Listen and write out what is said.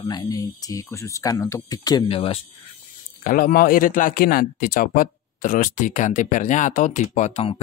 Karena ini dikhususkan untuk big game ya bos. Kalau mau irit lagi nanti dicopot terus diganti pernya atau dipotong.